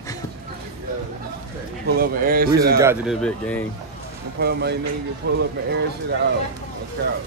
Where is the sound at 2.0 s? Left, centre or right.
Right.